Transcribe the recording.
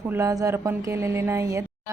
फुलं आज अर्पण केलेले नाही आहेत.